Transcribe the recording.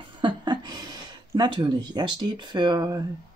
Natürlich, er steht für